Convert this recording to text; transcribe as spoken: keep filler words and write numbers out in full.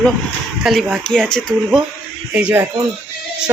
খালি বাকি আছে, তুলবো। এই যে এখন।